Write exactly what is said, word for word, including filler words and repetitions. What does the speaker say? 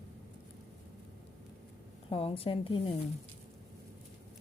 คล้องเส้นที่หนึ่ง